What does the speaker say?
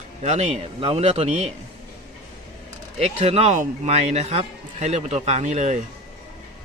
แล้วนี่เรามาเลือกตัวนี้ external mic นะครับ ให้เลือกเป็นตัวกลางนี้เลย